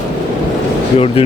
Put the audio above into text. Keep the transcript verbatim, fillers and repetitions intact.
Gördüğünüz